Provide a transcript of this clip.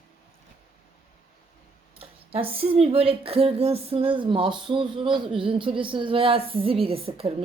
Ya siz mi böyle kırgınsınız, mahzunsunuz, üzüntülüsünüz veya sizi birisi kırmış?